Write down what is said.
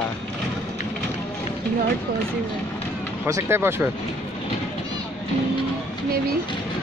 Not possible. हो सकता है possible? Maybe.